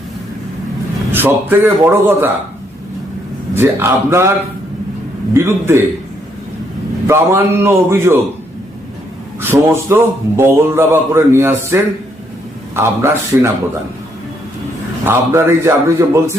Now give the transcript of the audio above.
সব থেকে বড় কথা যে আপনার বিরুদ্ধে প্রামাণ্য অভিযোগ সমস্ত বগলদাবা করে নিয়ে আসছেন আপনার সেনাপ্রধান। আপনার এই যে আপনি যে বলছেন।